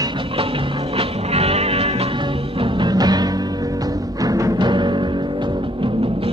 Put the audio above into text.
(no speech)